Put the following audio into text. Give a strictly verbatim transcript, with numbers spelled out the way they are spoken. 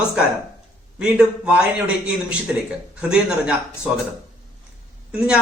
നമസ്കാരം. വീണ്ടും വായനയുടെ ഈ നിമിഷത്തിലേക്ക് ഹൃദയം നിറഞ്ഞ സ്വാഗതം. ഇന്ന് ഞാൻ.